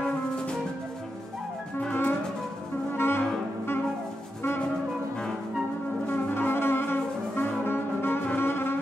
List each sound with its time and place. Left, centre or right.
1.8 s music: left
2.9 s music: left
6.0 s music: left